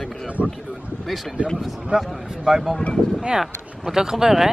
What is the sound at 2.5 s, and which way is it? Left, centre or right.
Speech, centre.